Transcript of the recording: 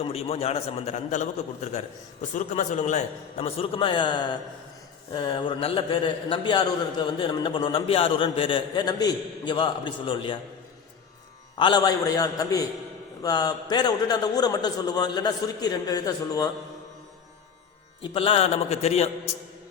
முடியுமோ ஞானசம்பந்தர் அந்த அளவுக்கு கொடுத்துருக்காரு. இப்போ சுருக்கமாக சொல்லுங்களேன், நம்ம சுருக்கமாக ஒரு நல்ல பேர் நம்பி ஆரூரருக்கு வந்து நம்ம என்ன பண்ணுவோம், நம்பி ஆரூரன் பேர், ஏ நம்பி இங்கே வா அப்படின்னு சொல்லுவோம் இல்லையா? ஆலவாய் உடையான் தம்பி, பேரை விட்டுட்டு அந்த ஊரை மட்டும் சொல்லுவோம், இல்லைன்னா சுருக்கி ரெண்டு எழுத்த சொல்லுவோம். இப்பெல்லாம் நமக்கு தெரியும்.